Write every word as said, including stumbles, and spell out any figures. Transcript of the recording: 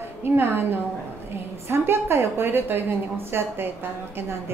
今あの、えー、さんびゃっかいを超えるというふうにおっしゃっていたわけなんです。